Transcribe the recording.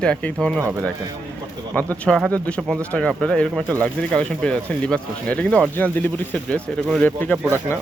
এক এক ধরনের হবে দেখেন। মাত্র 6250 টাকা আপনারা এরকম একটা লাক্সারি কালেকশন পেয়ে যাচ্ছেন লিবাস ফ্যাশন। এটা কিন্তু অরিজিনাল দিল্লি বুটিক্সের ড্রেস, এটা কোনো রেপ্লিকা প্রোডাক্ট না।